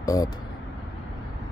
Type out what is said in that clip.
Up.